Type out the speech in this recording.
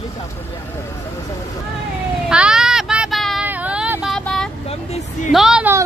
Hi, bye bye. Oh, bye bye. No, no.